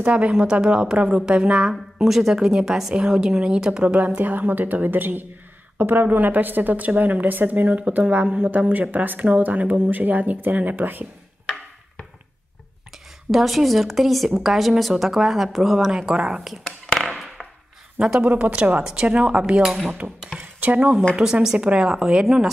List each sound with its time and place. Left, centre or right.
0.0 s a woman's voice: right
2.0 s a woman's voice: centre; by 11.1 s right
13.3 s a woman's voice: centre
16.0 s a woman's voice: centre
16.6 s chop: centre
17.9 s speech: centre
18.2 s a woman's voice: right
19.6 s a woman's voice: centre
20.3 s speech: centre
20.6 s a woman's voice: right
21.2 s a woman's voice: centre